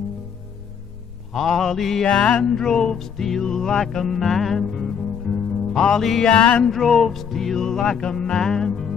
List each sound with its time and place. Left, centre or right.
1.3 s mantra: centre
2.0 s music: left
6.2 s music: left
6.6 s music: centre